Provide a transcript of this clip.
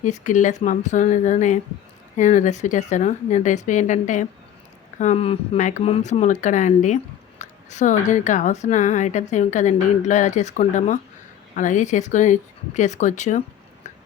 ఈ స్కిన్లెస్ మాంసంతోనే నేను రెసిపీ చేస్తాను. నేను రెసిపీ ఏంటంటే మేక మాంసం ములక్కడ అండి. సో దీనికి కావాల్సిన ఐటమ్స్ ఏమి కాదండి, ఇంట్లో ఎలా చేసుకుంటామో అలాగే చేసుకోవచ్చు.